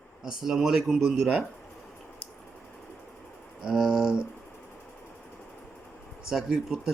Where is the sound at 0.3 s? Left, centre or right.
Centre.